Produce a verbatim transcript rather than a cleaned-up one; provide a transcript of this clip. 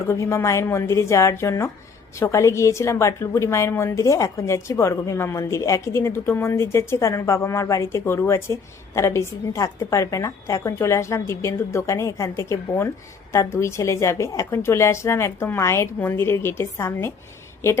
বর্গভীমা মায়ের মন্দিরে যাওয়ার জন্য। সকালে গিয়েছিলাম বাটুলবুড়ি মায়ের মন্দিরে, এখন যাচ্ছি বর্গভীমা মন্দির। একই দিনে দুটো মন্দির যাচ্ছি, কারণ বাবা মার বাড়িতে গরু আছে, তারা বেশি দিন থাকতে পারবে না। তো এখন চলে আসলাম দিব্যেন্দুর দোকানে, এখান থেকে বোন তার দুই ছেলে যাবে। এখন চলে আসলাম একদম মায়ের মন্দিরের গেটের সামনে। এটা।